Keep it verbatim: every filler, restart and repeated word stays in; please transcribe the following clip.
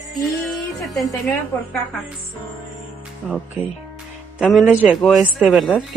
Y setenta y nueve por caja. Ok. También les llegó este, ¿verdad?